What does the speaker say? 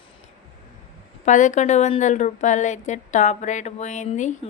1100 రూపాయలు అయితే top rate పోయింది.